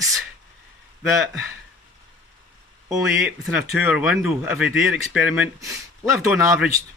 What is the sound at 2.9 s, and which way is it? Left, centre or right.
Speech, centre.